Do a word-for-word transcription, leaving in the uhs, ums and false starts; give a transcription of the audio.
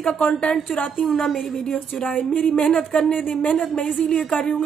का कंटेंट चुराती हूँ ना मेरी वीडियोस चुराए। मेरी मेहनत करने दी, मेहनत मैं इसीलिए कर रही हूँ।